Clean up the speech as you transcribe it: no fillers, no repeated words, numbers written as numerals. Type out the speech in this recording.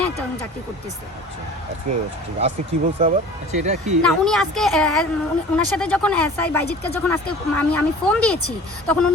একটা চাকরি করতেছে। আচ্ছা, আজকে কি বলছে আবার? আচ্ছা, এটা কি? না, উনি আজকে ওনার সাথে যখন এসআই বাইজিদকে যখন আজকে আমি ফোন দিয়েছি তখন উনি